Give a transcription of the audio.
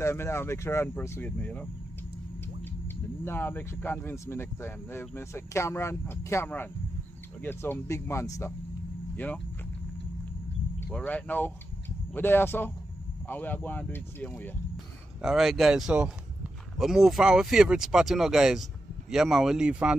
Time I now make Sharon persuade me, you know. Me now make she convince me next time. If me say Cameron, a Cameron. We get some big monster, you know. But right now, we're there so, and we are going to do it same way. Alright guys, so we move from our favorite spot, you know, guys. Yeah man, we leave from